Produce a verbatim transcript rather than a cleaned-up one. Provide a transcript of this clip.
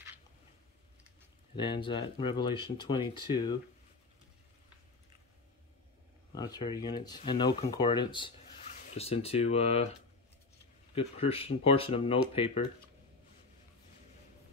It ends at Revelation twenty-two. Monetary units and no concordance, just into a good portion, portion of note paper.